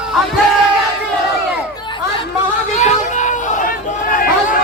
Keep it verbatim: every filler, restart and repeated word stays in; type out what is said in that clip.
आपल्या सगळ्यांची लढाई आहे. आज महाविकास आज.